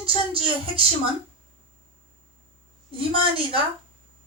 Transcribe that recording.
신천지의 핵심은 이만희가.